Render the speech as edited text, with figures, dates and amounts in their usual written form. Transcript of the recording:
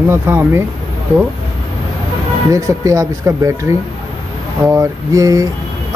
था हमें, तो देख सकते हैं आप इसका बैटरी। और ये।